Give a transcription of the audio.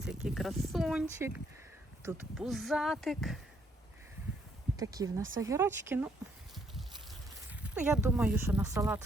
Який красунчик, тут пузатик. Такі в нас огірочки. Ну, я думаю, що на салат.